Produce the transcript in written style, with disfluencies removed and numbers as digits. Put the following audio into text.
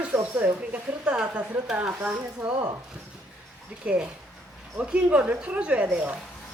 수 없어요. 그러니까 들었다 놨다 들었다 놨다 하면서 이렇게 얽힌 거를 털어줘야 돼요.